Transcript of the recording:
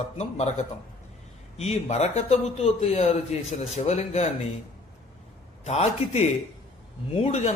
రత్నం మరకతం. ఈ మరకతముతో తయారు చేసిన శివలింగాన్ని తాకితే 3.